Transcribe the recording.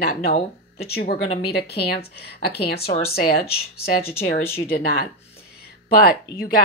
Not know that you were going to meet a Cancer or a Sagittarius. You did not. But you got